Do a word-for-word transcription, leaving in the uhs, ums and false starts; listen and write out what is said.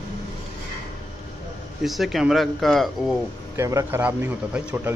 इससे कैमरा का वो कैमरा ख़राब नहीं होता भाई, छोटा।